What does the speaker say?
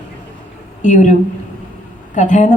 ഈ ഒരു കഥ എന്ന്.